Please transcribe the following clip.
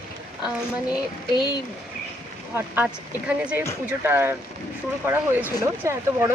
মানে এই আজ এখানে যে পুজোটা শুরু করা হয়েছিল, যে এত বড়।